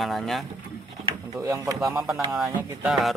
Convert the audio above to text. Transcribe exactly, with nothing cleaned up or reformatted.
Penanganannya, untuk yang pertama penanganannya kita harus